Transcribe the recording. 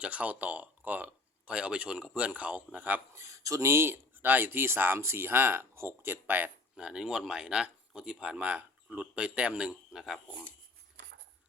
จะเข้าต่อก็ค่อยเอาไปชนกับเพื่อนเขานะครับ ชุดนี้ได้อยู่ที่ 3 4 5 6 7 8นะในงวดใหม่นะงวดที่ผ่านมาหลุดไปแต้มหนึ่งนะครับผม